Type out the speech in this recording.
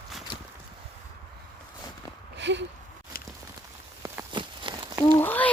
โอ้ย